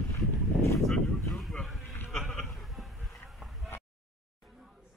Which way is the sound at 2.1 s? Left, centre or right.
Centre.